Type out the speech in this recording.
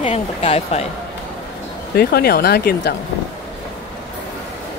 ห้งประกายไฟ เฮ้ยข้าวเหนียวน่ากินจัง